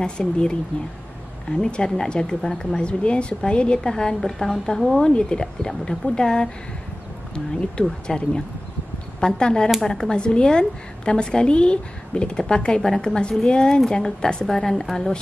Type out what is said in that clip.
Sendirinya. Ini cara nak jaga barang kemas Zulian supaya dia tahan bertahun-tahun, dia tidak mudah pudar. Itu caranya. Pantang larang barang kemas Zulian. Pertama sekali, bila kita pakai barang kemas Zulian, jangan letak sebarang lotion.